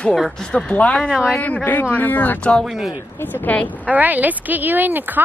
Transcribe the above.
For just a black I know, I didn't really want a black one, big mirror, that's all we need. It's okay. All right, let's get you in the car.